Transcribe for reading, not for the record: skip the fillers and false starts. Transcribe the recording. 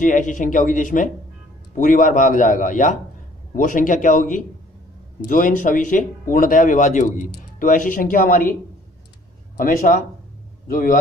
ऐसी संख्या होगी जिसमें पूरी बार भाग जाएगा, या वो संख्या क्या होगी जो इन सभी से पूर्णतया विभाज्य होगी। तो ऐसी संख्या हमारी हमेशा जो।